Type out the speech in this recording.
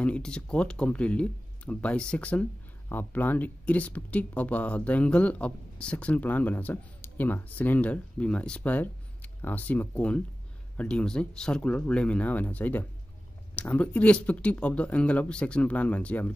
And it is cut completely by section plane irrespective of the angle of section plane भनेको छ। एमा cylinder, बीमा sphere, सीमा कोन, डीमा चाहिँ circular lamina भनेको छ है त। हाम्रो irrespective of the angle of section plane भने चाहिँ हाम्रो।